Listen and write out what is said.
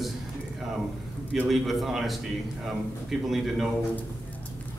You lead with honesty. People need to know.